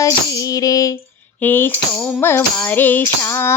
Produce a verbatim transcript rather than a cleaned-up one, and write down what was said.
રે. હે સોમવારે.